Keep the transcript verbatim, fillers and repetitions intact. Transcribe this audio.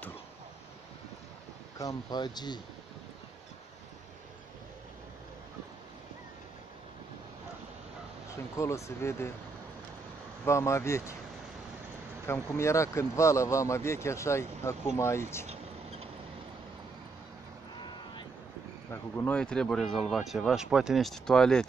Campagii. Și încolo se vede Vama Veche. Cam cum era cândva la Vama Veche, așa-i acum aici. Dar cu gunoiul trebuie rezolvat ceva și poate niște toalete.